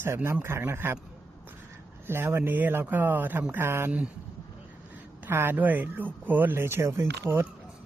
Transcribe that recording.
เสริมน้ำขังนะครับ แล้ววันนี้เราก็ทำการ ทาด้วย lube coat หรือ shelving coat.